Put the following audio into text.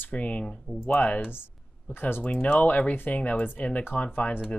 Screen was, because we know everything that was in the confines of the